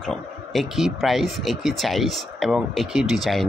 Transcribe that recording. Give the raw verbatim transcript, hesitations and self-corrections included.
একই প্রাইস, একই সাইজ এবং একই ডিজাইন।